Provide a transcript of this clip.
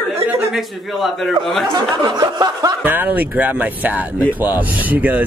That definitely makes me feel a lot better about myself. Natalie grabbed my fat in the club. She goes,